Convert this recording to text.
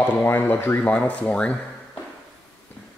Top of the line luxury vinyl flooring.